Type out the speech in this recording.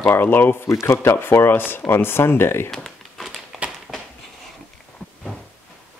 Our loaf we cooked up for us on Sunday.